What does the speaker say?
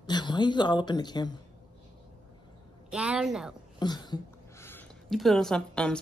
Why are you all up in the camera? I don't know. You put on some.